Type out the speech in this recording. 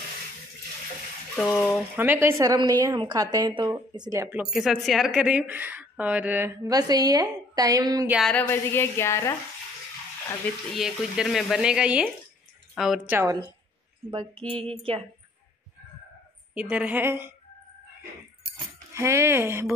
तो हमें कोई शर्म नहीं है, हम खाते हैं, तो इसलिए आप लोग के साथ शेयर कर रही हूँ। और बस यही है, टाइम 11 बज गया, 11। अभी ये कुछ देर में बनेगा ये और चावल। बाकी क्या इधर है।